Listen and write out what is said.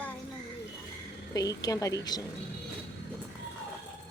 വേവിക്കാൻ പരീക്ഷണം.